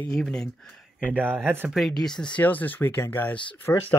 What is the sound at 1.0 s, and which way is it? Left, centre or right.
Speech, right.